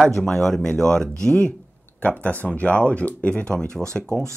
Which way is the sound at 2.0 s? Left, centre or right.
Left.